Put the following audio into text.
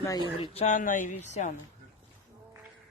І гречана, і вівсяна.